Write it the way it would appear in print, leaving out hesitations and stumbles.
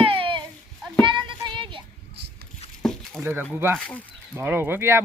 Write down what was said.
11 run તો થઈ ગયા. એટલે રઘુબા, બરોબર કે આ.